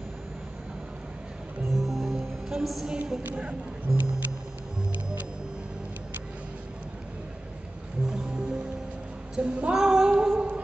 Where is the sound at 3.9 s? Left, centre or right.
Centre.